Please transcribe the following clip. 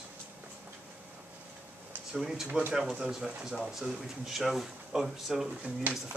So we need to work out what those vectors are so that we can show, or so that we can use the